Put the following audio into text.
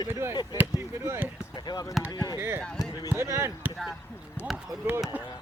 ไปด้วย stretching ไปด้วย แต่แค่ว่าไม่มีที่ โอเค third man control.